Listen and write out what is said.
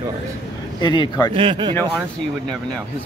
Idiot cards. You know, honestly, you would never know. His